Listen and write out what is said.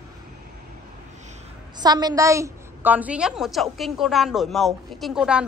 Sang bên đây còn duy nhất một chậu King Coral đổi màu. Cái King Coral.